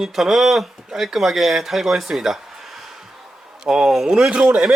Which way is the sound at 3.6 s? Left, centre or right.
Centre.